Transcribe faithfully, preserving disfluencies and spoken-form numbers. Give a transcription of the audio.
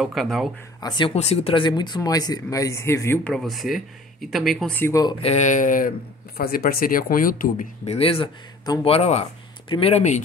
O canal. Assim eu consigo trazer muitos mais, mais review para você e também consigo é, fazer parceria com o YouTube, beleza? Então bora lá. Primeiramente,